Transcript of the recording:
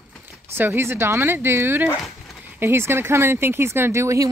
So he's a dominant dude, and he's going to come in and think he's going to do what he